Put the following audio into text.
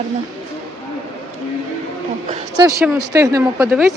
Так, це ще ми встигнемо подивитися.